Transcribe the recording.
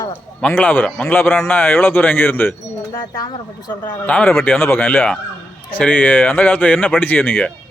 மங்களாபுரம். மங்களாபுரம்னா எவ்வளோ தூரம் இங்கே இருந்து? தாமரைப்பட்டி சொல்கிறாங்க. தாமரைப்பட்டி அந்த பக்கம் இல்லையா? சரி, அந்த காலத்தில் என்ன படிச்சீங்க நீங்கள்?